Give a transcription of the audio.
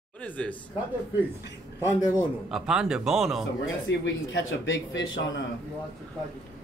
What is this? Cut the fish. Pandebono. A pandebono. So we're going to see if we can catch a big fish on a... You have to cut it.